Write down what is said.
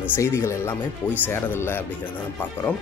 செய்திகள் எல்லாமே போய் சேரதில்லை அப்படிங்கிறத தான் பார்க்குறோம்.